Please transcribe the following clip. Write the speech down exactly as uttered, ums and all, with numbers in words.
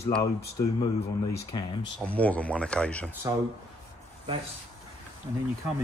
Lobes do move on these cams. On more than one occasion. So that's, and then you come